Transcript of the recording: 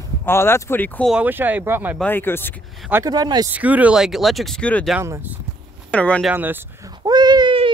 Oh, that's pretty cool. I wish I brought my bike or I could ride my scooter, like electric scooter, down this. I'm gonna run down this. Whee!